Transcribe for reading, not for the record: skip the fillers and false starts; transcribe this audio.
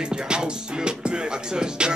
Your house flip. I touch down.